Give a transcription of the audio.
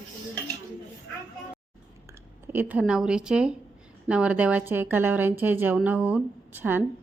इथं नवरीचे, नवरदेवाचे, कलावऱ्यांचे जेवण होऊन छान.